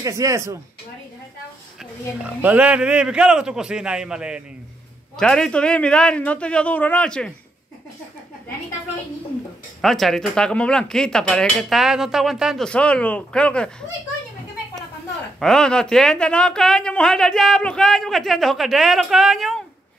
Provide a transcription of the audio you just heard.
Que si eso. Maleni, dime, ¿qué es lo que tú cocinas ahí, Maleni? Charito, dime, Dani, ¿no te dio duro anoche? Dani está flojito. No, Charito está como blanquita, parece que no está aguantando solo. Creo que... Uy, coño, me quemé con la Pandora. No, no atiende, no, coño, mujer del diablo, coño, que atiende, caldero, coño.